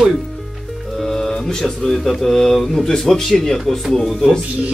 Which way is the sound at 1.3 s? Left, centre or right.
Centre.